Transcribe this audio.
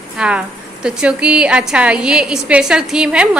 हाँ, तो चूँकि अच्छा ये स्पेशल थीम है।